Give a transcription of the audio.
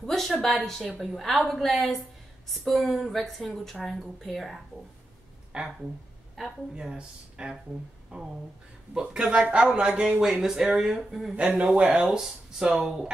What's your body shape? Are you an hourglass, spoon, rectangle, triangle, pear, apple? Apple. Apple? Yes, apple. Oh, but because I don't know, I gain weight in this area and nowhere else. So.